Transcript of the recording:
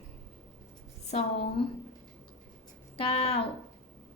2 9